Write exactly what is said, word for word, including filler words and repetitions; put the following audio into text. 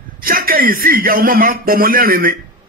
Ṣákẹ́yìn sí ìyá ọmọ máa ń pọmọ lẹ́rìn ni.